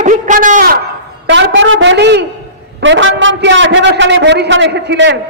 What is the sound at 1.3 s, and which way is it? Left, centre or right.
A woman's voice, right.